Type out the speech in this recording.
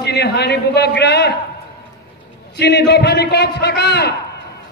Chini hani bubagra, chini dophani kok saka.